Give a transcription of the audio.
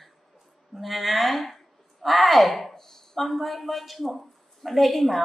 ណាអើយបងវៃវៃឈ្មោះមកដេកនេះមក។